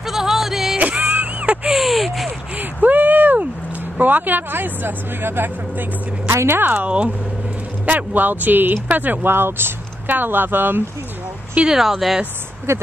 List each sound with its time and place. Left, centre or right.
0.0 s music: centre
1.0 s a sound: right
1.7 s crow: centre
2.5 s a sound: right
4.0 s speech: right
6.2 s a woman's voice: right
6.6 s speech: right
6.9 s speech: right
11.6 s speech: centre
12.7 s a woman's voice: right